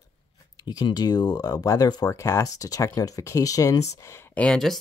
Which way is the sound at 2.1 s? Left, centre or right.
Left.